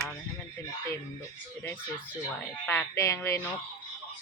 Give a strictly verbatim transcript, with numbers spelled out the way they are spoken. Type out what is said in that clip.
นะให้มันเต็มๆลูกจะได้สวยๆ ปากแดงเลยนก